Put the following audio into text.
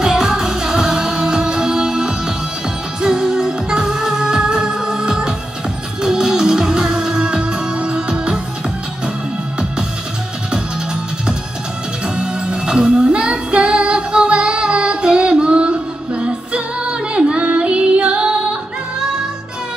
ずっと好きだよ。この夏が終わっても忘れないよ。